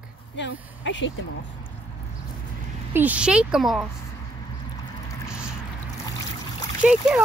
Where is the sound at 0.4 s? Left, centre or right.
Left.